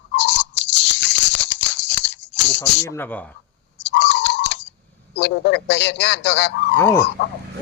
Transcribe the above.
กินข้าวอิ่มแล้วบ่ มื้อนี้บ่ได้ไปเฮ็ดงานตัวครับ เอ้า